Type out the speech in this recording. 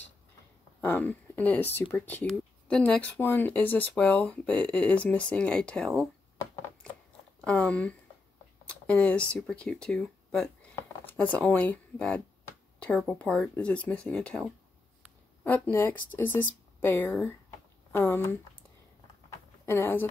And it is super cute. The next one is this whale, but it is missing a tail. And it is super cute too, but that's the only bad, terrible part, is it's missing a tail. Up next is this bear, and it has a